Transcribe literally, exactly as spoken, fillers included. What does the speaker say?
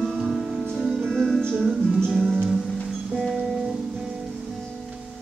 忘记了挣扎。